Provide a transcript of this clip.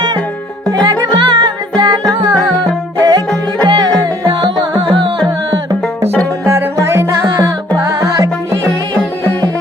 একবার যেন দেখি রে আমার সোনার ময়না পাখি।